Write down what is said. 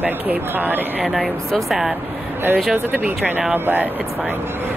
At Cape Cod, and I am so sad. I wish I was at the beach right now, but it's fine.